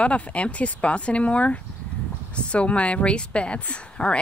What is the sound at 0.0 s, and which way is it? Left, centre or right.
A woman's voice, left.